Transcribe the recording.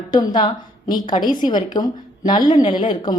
மட்டும்தான் நீ கடைசி வரைக்கும் நல்ல நிலையில இருக்க.